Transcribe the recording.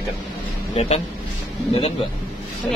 Kelihatan? Kelihatan, Mbak?